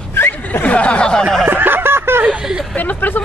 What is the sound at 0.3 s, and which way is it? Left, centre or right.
Snicker, left.